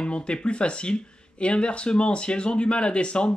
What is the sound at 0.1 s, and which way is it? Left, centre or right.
Speech, left.